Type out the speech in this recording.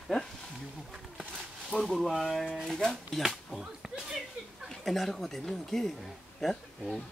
Eh? Koru korwa iga. Ya. Enare kogotebia ng'aki, eh?